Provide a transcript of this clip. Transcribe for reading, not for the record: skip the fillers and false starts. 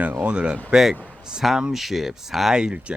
오늘은 134일째.